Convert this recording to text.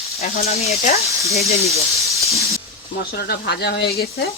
এখন আমি এটা ভেজে নিব। মশলাটা ভাজা হয়ে গেছে।